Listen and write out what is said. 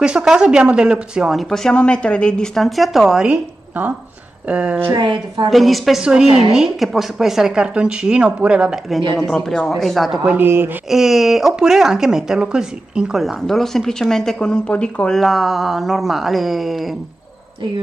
Questo caso abbiamo delle opzioni, possiamo mettere dei distanziatori, no? Cioè, farlo degli spessorini, che può essere cartoncino, oppure vabbè, vendono proprio, esatto, quelli, oppure anche metterlo così, incollandolo semplicemente con un po' di colla normale. E io